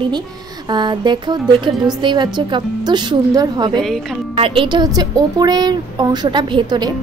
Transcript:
দেখো, দেখে বুঝতেই পারছো কত সুন্দর হবে। আর এটা হচ্ছে ওপরের অংশটা ভেতরে।